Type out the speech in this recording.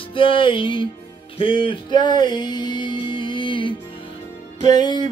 Stay, to stay, baby.